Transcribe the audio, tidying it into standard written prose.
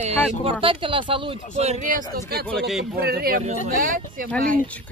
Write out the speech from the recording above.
Important la salut, pe restul, cațul cumpărăm, da? Алиночка.